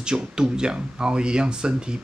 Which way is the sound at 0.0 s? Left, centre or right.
Centre.